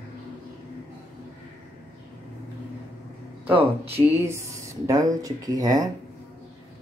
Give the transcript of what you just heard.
तो चीज़ डल चुकी है।